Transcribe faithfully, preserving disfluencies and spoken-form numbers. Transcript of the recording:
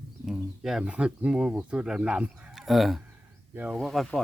อืม แย่มามูบุกสุดลำน้ำ เออ เดี๋ยวว่าก็